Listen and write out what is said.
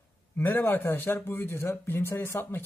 Merhaba arkadaşlar, bu videoda bilimsel hesap